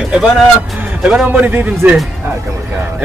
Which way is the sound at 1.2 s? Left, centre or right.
Centre.